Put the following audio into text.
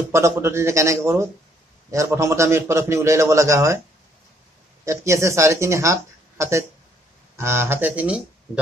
উৎপাদক পদ্ধতিৰে কেনেকৈ কৰোঁ? ইয়াৰ প্ৰথমতে আমি উৎপাদকখিনি উলিয়াই ল'ব লগা হয়। ইয়াত কি আছে? 4 3 7, 7 7 3।